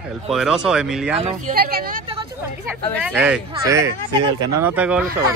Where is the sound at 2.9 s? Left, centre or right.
Centre.